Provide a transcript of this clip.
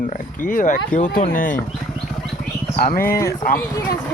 কি কেউ তো নেই। আমি।